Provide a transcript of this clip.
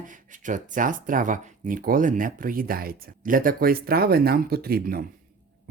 Що ця страва ніколи не проїдається. Для такої страви нам потрібно.